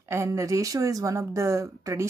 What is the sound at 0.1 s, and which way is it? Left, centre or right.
Speech, right.